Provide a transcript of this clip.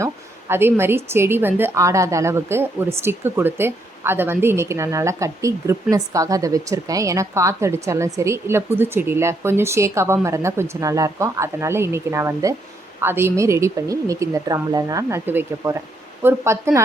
அதே மாதிரி செடி வந்து ஆடாத அளவுக்கு ஒரு ஸ்டிக்கு கொடுத்து அதை வந்து இன்றைக்கி நான் நல்லா கட்டி கிரிப்னஸ்க்காக அதை வச்சுருக்கேன். ஏன்னா காற்று அடித்தாலும் சரி, இல்லை புது செடியில் கொஞ்சம் ஷேக்காகாமல் இருந்தால் கொஞ்சம் நல்லாயிருக்கும். அதனால் இன்றைக்கி நான் வந்து அதையுமே ரெடி பண்ணி இன்றைக்கி இந்த ட்ரம்மில் நான் நட்டு வைக்க போகிறேன். ஒரு 10 நாள்.